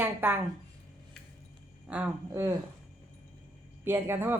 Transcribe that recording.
ยงตัง เอาเออ เปลี่ยนกันทั้งว่า